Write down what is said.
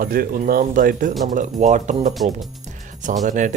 അതിൽ ഒന്നാമതായിട്ട് നമ്മൾ വാട്ടറിന്റെ പ്രോബ്ലം. സാധാരണയായിട്ട്